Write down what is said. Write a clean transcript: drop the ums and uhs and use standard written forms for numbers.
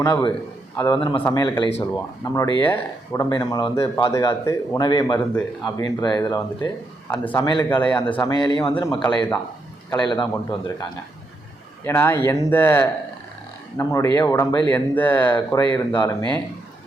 உணவு, அதை வந்து நம்ம சமையல் கலை சொல்லுவோம். நம்மளுடைய உடம்பை நம்மளை வந்து பாதுகாத்து உணவே மருந்து அப்படின்ற இதில் வந்துட்டு அந்த சமையல் கலை, அந்த சமையலையும் வந்து நம்ம கலை தான், கலையில் தான் கொண்டு வந்திருக்காங்க. ஏன்னா எந்த நம்மளுடைய உடம்பில் எந்த குறை இருந்தாலுமே.